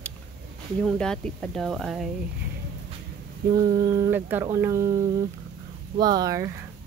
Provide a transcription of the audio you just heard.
Yung dati pa daw ay yung nagkaroon ng war.